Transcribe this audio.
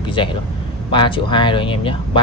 Kỳ rẻ rồi, 3,2 triệu rồi anh em nhé.